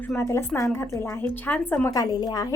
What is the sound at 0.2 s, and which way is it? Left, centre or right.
A woman's voice, left.